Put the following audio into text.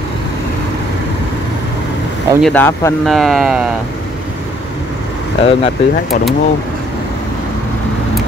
Hầu như đa phần ở ngã tư hay có đồng hồ.